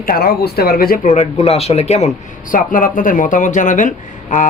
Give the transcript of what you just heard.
তারাও বুঝতে পারবে যে প্রোডাক্টগুলো আসলে কেমন। সো আপনারা আপনাদের মতামত জানাবেন।